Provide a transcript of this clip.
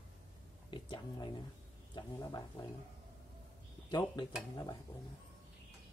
Để chặn lại nè, chặn lá bạc lại nè, chốt để chặn lá bạc lại nè.